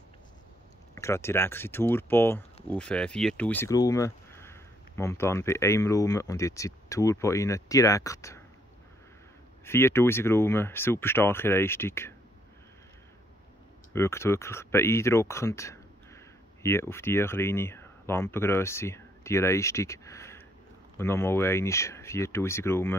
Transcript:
Gerade direkt in Turbo auf 4000 Lumen. Momentan bei einem Lumen und jetzt in Turbo rein, direkt 4000 Lumen, super starke Leistung. Wirkt wirklich beeindruckend. Hier auf die kleine Lampengrösse, die Leistung. Und nochmal einmal 4000 Lumen.